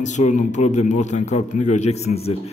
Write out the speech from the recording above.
Sorunun, problemin ortadan kalktığını göreceksinizdir.